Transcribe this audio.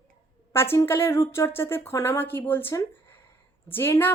প্রাচীনকালের রূপচর্চাতে খনামা কি বলছেন? যে না